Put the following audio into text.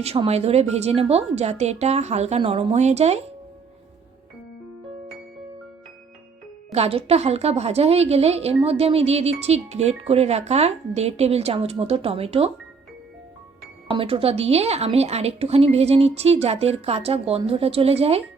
সময় ধরে ভেজে নেব যাতে এটা হালকা নরম হয়ে যায়। গাজরটা হালকা ভাজা হয়ে গেলে এর মধ্যে আমি দিয়ে দিচ্ছি গ্রেট করে রাখা 1.5 টেবিল চামচ মতো টমেটো। টমেটোটা দিয়ে আমি আরেকটুখানি ভেজে নিচ্ছি যাতে এর কাঁচা গন্ধটা চলে যায়।